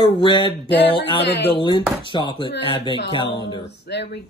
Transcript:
Red ball out of the Lindt chocolate advent calendar. There we